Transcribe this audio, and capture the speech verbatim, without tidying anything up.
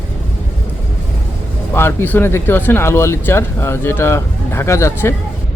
আর পিছনে দেখতে পাচ্ছেন আলু আলী চার, যেটা ঢাকা যাচ্ছে।